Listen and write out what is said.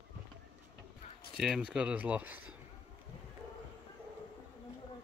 James got us lost.